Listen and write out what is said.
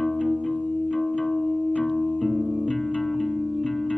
(no speech)